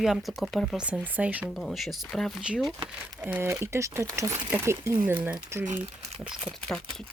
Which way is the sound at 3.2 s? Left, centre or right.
Right.